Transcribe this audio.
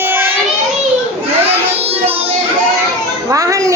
વાહન.